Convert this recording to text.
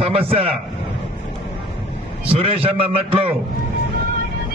సమస్య సురేష్ అన్న అన్నట్లు.